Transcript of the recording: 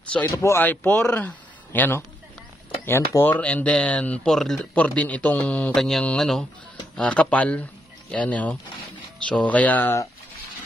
So ito po ay 4. Yan oh. Yan, 4, and then 4 din itong kanyang ano, kapal. Yan oh. So kaya